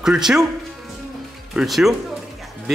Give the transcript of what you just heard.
Curtiu? Curtiu? Muito obrigada.